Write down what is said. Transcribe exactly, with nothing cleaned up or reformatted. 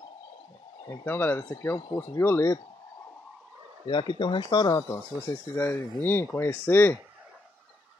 Então, galera, esse aqui é o Poço Violeta. E aqui tem um restaurante, ó. Se vocês quiserem vir conhecer.